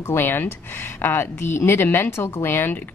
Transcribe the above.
Gland. The nidamental gland